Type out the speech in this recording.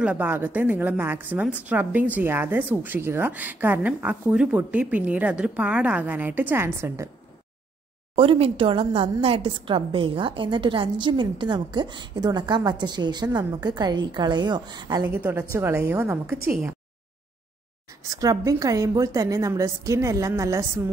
ഭാഗത്ത് നിങ്ങൾ maximum scrubbing ചെയ്യാതെ സൂക്ഷിക്കുക. കാരണം ആ കുരു പൊട്ടി പിന്നീട് അതൊരു പാടാകാനായിട്ട് ചാൻസ് ഉണ്ട്. ഒരു മിനിറ്റോളം നന്നായിട്ട് സ്ക്രബ് ചെയ്യുക. എന്നിട്ടൊരു 5 മിനിറ്റ് നമുക്ക് ഇത് ഉണക്കാൻ വച്ച ശേഷം നമുക്ക് കഴുകിക്കളയോ അല്ലെങ്കിൽ തുടച്ചു കളയോ നമുക്ക് ചെയ്യാം. സ്ക്രബിങ് കഴിയുമ്പോൾ തന്നെ നമ്മുടെ സ്കിൻ എല്ലാം നല്ല